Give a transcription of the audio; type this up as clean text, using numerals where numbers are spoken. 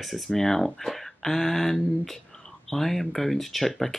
Stresses me out. And I am going to check back